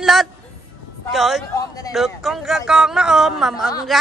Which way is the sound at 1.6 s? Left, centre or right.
Centre.